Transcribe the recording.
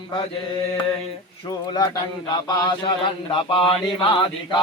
భజే. శూలటంకపాశదండపాణిమాదికా.